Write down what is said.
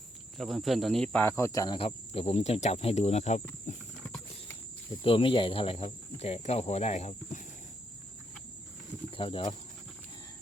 ครับเพื่อนๆตอนนี้ปลาเข้าจันแล้วครับ เดี๋ยวผมจะจับให้ดูนะครับ แต่ตัวไม่ใหญ่เท่าไหร่ครับ แต่ก็พอได้ครับ ครับเดี๋ยว